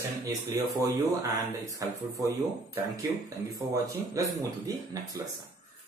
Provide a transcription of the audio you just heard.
Is clear for you and it's helpful for you. Thank you. Thank you for watching. Let's move to the next lesson.